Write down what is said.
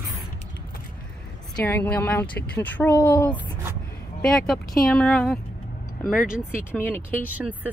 Steering wheel mounted controls, backup camera, emergency communication system.